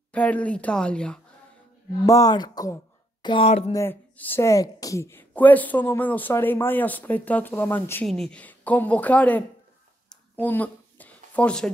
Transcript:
Per l'Italia, Marco Carnesecchi. Questo non me lo sarei mai aspettato da Mancini. Convocare un forse.